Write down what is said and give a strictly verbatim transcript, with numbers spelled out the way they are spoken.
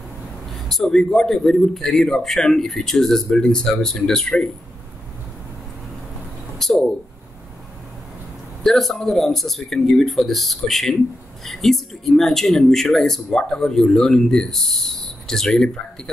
So we got a very good career option if you choose this building service industry. So there are some other answers we can give it for this question. Easy to imagine and visualize whatever you learn in this. It is really practical.